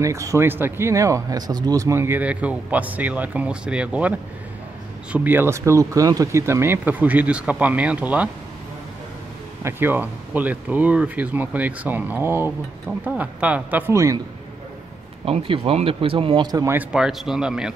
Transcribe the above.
Conexões tá aqui, né, ó. Essas duas mangueiras que eu passei lá, que eu mostrei agora. Subi elas pelo canto aqui também, para fugir do escapamento lá. Aqui, ó, coletor, fiz uma conexão nova. Então tá fluindo. Vamos que vamos, depois eu mostro mais partes do andamento.